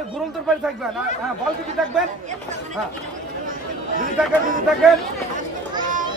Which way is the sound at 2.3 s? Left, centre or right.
Right.